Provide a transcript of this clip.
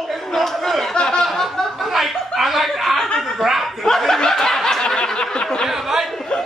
It's no good. I like the Oscar the Grouch. Yeah, mate.